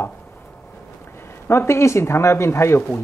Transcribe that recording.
那么第一型糖尿病它有补。